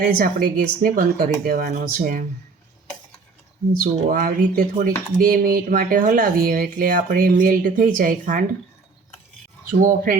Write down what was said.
જ આપણે ગેસને બંધ કરી દેવાનો છે. જુઓ, આવી રીતે થોડીક 2 મિનિટ માટે હલાવીએ એટલે આપણે મેલ્ટ થઈ જાય ખાંડ. જુઓ ફ્રેન્ડ.